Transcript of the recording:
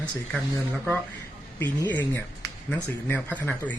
นังสือการเงิน แล้วก็ปีนี้เองเนี่ยหนังสือแนวพัฒนาตัวเอง